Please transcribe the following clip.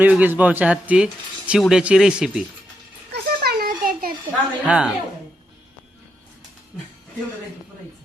योगेश भाऊच्या हातची चिवड्याची रेसिपी. कसं बनवते ते? हा.